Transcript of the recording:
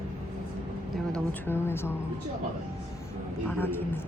여기 너무 조용해서 말하기는.